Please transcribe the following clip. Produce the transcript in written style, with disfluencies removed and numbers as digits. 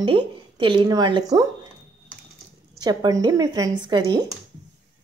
తెలియని వాళ్లకు చెప్పండి మీ ఫ్రెండ్స్కి అది.